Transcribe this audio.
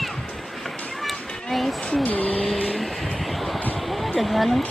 I see. Daghan.